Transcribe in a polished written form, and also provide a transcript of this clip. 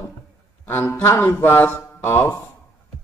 And tan inverse of